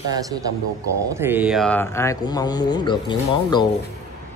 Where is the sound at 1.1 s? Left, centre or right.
Centre.